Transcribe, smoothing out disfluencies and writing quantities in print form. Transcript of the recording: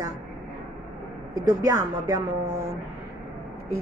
E abbiamo il